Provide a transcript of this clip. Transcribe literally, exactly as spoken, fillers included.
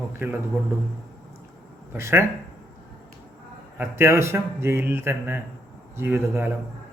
ഒക്കെ ഉള്ളത് കൊണ്ടും പക്ഷേ അത്യാവശ്യം ജയിലിൽ തന്നെ ജീവിതകാലം.